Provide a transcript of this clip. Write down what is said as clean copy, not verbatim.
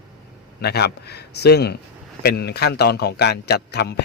นะครับ ซึ่งเป็นขั้นตอนของการจัดทำแผ